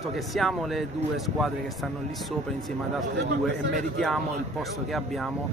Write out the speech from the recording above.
Che siamo le due squadre che stanno lì sopra insieme ad altre due e meritiamo il posto che abbiamo.